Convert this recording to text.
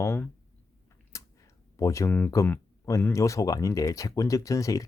보증금은 요소가 아닌데 채권적 전세.